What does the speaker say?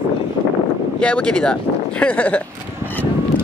Yeah, we'll give you that.